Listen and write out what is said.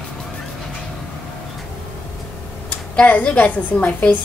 Guys, as you guys can see, my face.